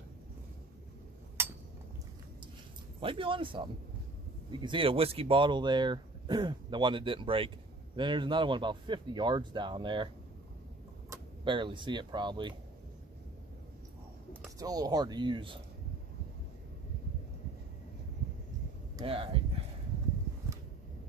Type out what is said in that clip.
Might be onto something. You can see the whiskey bottle there, the one that didn't break. Then there's another one about 50 yards down there. Barely see it probably. Still a little hard to use. All right.